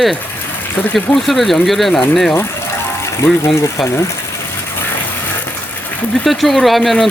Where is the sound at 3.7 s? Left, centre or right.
Left.